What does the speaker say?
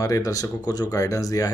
हमारे दर्शकों को जो गाइडेंस दिया है।